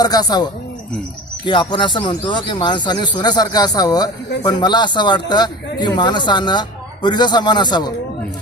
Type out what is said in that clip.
असावं की आपण असं म्हणतो की माणसाने सोन्यासारखं असावं, पण मला असं वाटतं की माणसानं परिसा समान असावं.